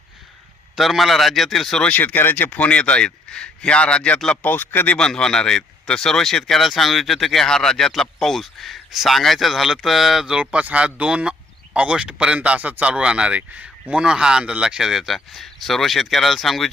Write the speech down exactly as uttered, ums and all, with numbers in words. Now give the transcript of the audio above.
तर मला राज्यातील सर्व शेतकऱ्याचे फोन येत आहेत, ह्या राज्यातला पाऊस कधी बंद होणार आहे? तर सर्व शेतकऱ्याला सांगू इच्छितो की हा राज्यातला पाऊस सांगायचं झालं तर जवळपास हा दोन ऑगस्टपर्यंत असाच चालू राहणार आहे, म्हणून हा अंदाज लक्षात घ्यायचा. सर्व शेतकऱ्याला सांगू.